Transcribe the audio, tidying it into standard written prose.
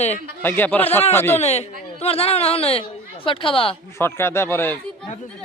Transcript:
থাকিয়া পরে শর্ট খাবি। তোমার জানাও না হনে শর্ট খাবা। শর্ট খাওয়া দেয় পরে।